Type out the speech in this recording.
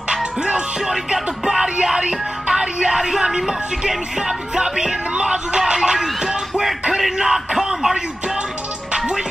Lil shorty got the body, yaddy, yaddy, yaddy. Slimy mouth, she gave me sloppy toppy in the Maserati. Are you dumb? Where could it not come? Are you dumb? Where you